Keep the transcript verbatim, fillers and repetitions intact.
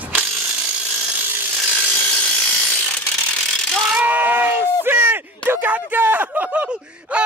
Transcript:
Oh, shit! You got to go!